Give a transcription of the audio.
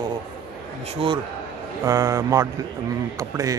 मशहूर मॉडल कपड़े।